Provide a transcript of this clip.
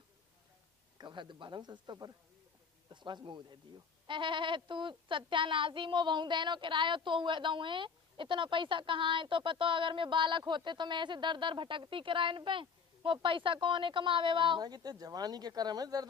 कमरा दिलवा दूँ सस्तो, पर 10-5 मोए दे दियो। ए, तू सत्यानाशी, मो वहूँ देनो किरायो, तोऊ दऊँ है। इतना पैसा कहाँ है? तो पतो, अगर मैं बालक होते तो मैं ऐसे दर दर भटकती किरायन पे? वो पैसा कौन है कमावे वाओ? अम्मा की ते जवानी के करम है दर।